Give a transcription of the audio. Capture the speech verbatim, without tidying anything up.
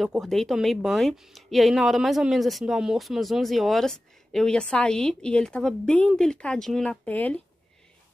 Eu acordei, tomei banho, e aí na hora mais ou menos assim do almoço, umas onze horas, eu ia sair e ele tava bem delicadinho na pele.